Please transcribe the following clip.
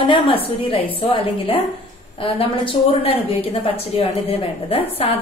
മസൂരി റൈസോ അല്ലെങ്കിൽ നമ്മൾ ചോറുണ്ണാൻ ഉപയോഗിക്കുന്ന പച്ചരിയോ ആണ് ഇതിന് വേണ്ടത്.